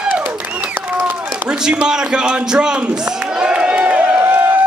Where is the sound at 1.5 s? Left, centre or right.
Centre.